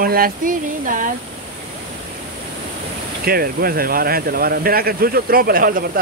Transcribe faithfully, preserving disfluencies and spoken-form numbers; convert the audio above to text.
Las divinas. Qué vergüenza de bajar a gente la vara. Mira que el chucho trompa le falta por.